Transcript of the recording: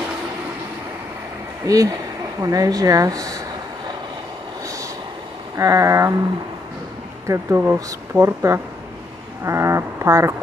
И понеже аз като в спорта.